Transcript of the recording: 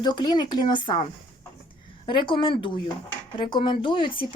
Доклін і Кліносан. Рекомендую. Рекомендую ці.